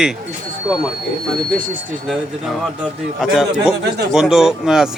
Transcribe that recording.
Stitch কম আর কি, মানে বেশি স্টিচ না, যেটা অর্ধ। আচ্ছা বন্ধু।